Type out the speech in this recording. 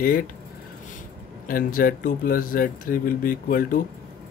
8, and Z2 plus Z3 will be equal to